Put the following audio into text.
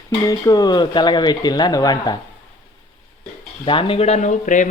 నీకు తలగబెట్టిల్లా నువ్వంట. దాన్ని కూడా నువ్వు ప్రేమ.